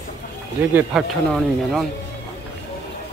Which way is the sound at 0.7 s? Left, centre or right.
Centre.